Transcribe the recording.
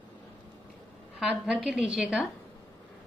हाथ भर के लीजिएगा।